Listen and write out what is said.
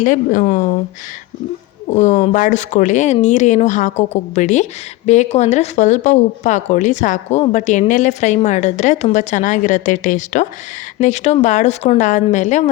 ಬಾಡಿಸ್ಕೊಳ್ಳಿ, ನೀರೇನು ಹಾಕೋಕೆ ಹೋಗಬೇಡಿ. ಬೇಕು ಅಂದರೆ ಸ್ವಲ್ಪ ಉಪ್ಪು ಹಾಕ್ಕೊಳ್ಳಿ ಸಾಕು. ಬಟ್ ಎಣ್ಣೆಯಲ್ಲೇ ಫ್ರೈ ಮಾಡಿದ್ರೆ ತುಂಬ ಚೆನ್ನಾಗಿರುತ್ತೆ ಟೇಸ್ಟು. ನೆಕ್ಸ್ಟು ಬಾಡಿಸ್ಕೊಂಡಾದಮೇಲೆ.